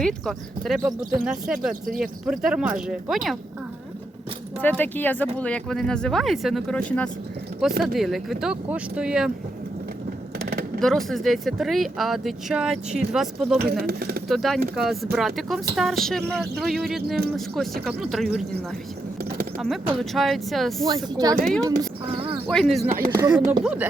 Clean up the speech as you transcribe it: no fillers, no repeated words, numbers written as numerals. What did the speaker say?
Швидко, треба буде на себе, це як притормажує, поняв? Ага. Це такі, я забула, як вони називаються. Ну, коротше, нас посадили. Квиток коштує дорослий, здається, 3, а дитячий 2,5. То Данька з братиком старшим двоюрідним, з Костіком, ну, троюрідним навіть. А ми, виходить, з Ой, сейчас Колею. будем. Ой, не знаю, що воно буде.